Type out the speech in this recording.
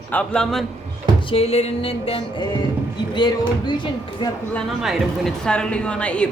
Ablamın şeylerinden ipleri olduğu için güzel kullanamayırım bunu. Sarılıyor ona ip.